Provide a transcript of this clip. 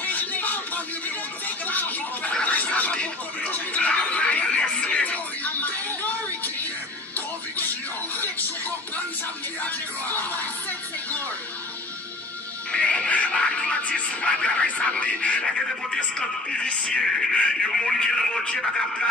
Li pa pran moun. Travay samdi. Travay respecte. A minority Conviction. Si vous comprenez ça, me dit à gloire. What I said, say glory. Adventiste pa travay samdi. Lè gen des protestants pi visye. Yon moun ki le Bondye pa kap.